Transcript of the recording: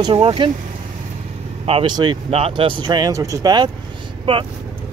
Are working. Obviously not test the trans, which is bad, but.